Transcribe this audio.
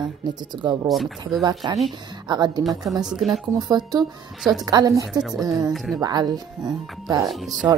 ነቲ ትገብርዎ ምትሕብባር ከዓኒ ኣቐዲመ ከመስግነኩም እፈቱ። So እቲ ቃለ መሕትት ንበዓል፣ ሶሪ።